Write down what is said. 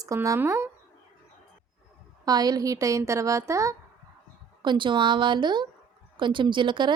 చేసుకుందాము. Oil heat అయిన తర్వాత కొంచెం ఆవాలు, కొంచెం జీలకర్ర.